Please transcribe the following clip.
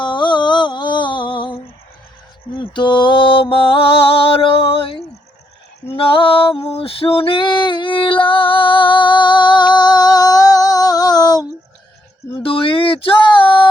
তোমার ওই নাম শুনিলাম দুই।